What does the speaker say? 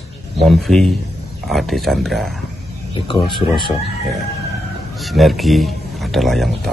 Monvi Ade Chandra, Eko Suroso. Ya. Sinergi adalah yang utama.